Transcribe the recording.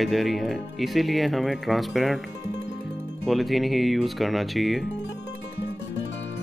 दे रही हैं, इसीलिए हमें ट्रांसपेरेंट पॉलीथीन ही यूज़ करना चाहिए।